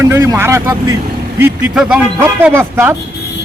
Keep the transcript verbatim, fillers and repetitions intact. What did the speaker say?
मंडळी महाराष्ट्रातली ही तिथं जाऊन गप्प बसतात.